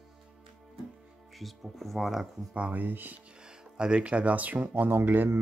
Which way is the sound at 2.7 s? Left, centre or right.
Right.